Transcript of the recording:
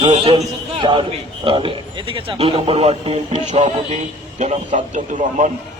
রয়েছেন 2 নম্বর ওয়ার্ড বিএনপির সভাপতি জনাব সাজ্জাদুর রহমান।